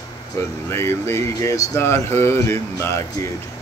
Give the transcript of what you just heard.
But lately it's not hurting like it